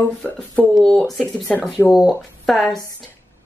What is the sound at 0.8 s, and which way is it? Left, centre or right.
A woman's voice, centre.